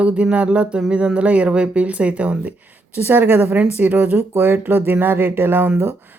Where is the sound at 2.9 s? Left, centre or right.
Right.